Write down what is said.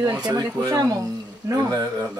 El tema que escuchamos, no.